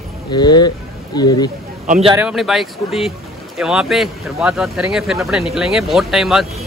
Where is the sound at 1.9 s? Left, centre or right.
Centre.